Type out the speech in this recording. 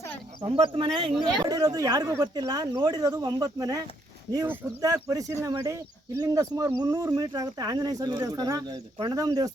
9 ಮನೆ ಇನ್ನು ನೋಡಿರೋದು ಯಾರಿಗೂ ಗೊತ್ತಿಲ್ಲ, ನೋಡಿರೋದು 9 ಮನೆ. ನೀವು ಖುದ್ದಾಗಿ ಪರಿಶೀಲನೆ ಮಾಡಿ. ಇಲ್ಲಿಂದ ಸುಮಾರು 300 ಮೀಟರ್ ಆಗುತ್ತೆ ಆಂಜನೇಯ ಸ್ವಾಮಿ ದೇವಸ್ಥಾನ, ಕೊಂಡದಮ್ಮ ದೇವಸ್ಥಾನ.